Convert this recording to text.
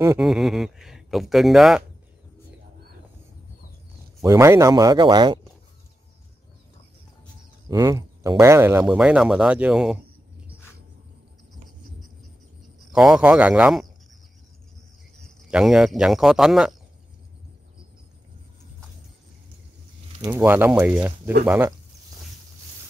Cục cưng đó. Mười mấy năm rồi các bạn. Ừ, thằng bé này là mười mấy năm rồi đó chứ khó gần lắm. Nhận khó tánh á. Qua đám mì đứng bạn á.